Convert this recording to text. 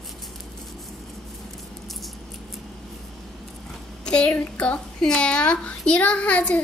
There we go. Now, you don't have to.